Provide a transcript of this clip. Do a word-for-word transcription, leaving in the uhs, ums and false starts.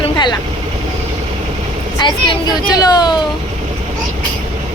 खायला आईस्क्रीम घेऊ चलो.